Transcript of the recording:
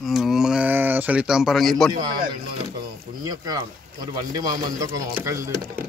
Mga salitang parang ibon. കുഞ്ഞൊക്കെ ഒരു വണ്ടി mama എന്തൊക്കെ നോക്കലുണ്ട്.